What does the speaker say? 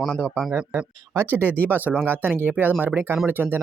கொண்டாந்து வைப்பாங்க. வச்சுட்டு தீபா சொல்லுவாங்க, அத்தை நீங்கள் எப்படியாவது மறுபடியும் கண்முழிச்சு வந்து.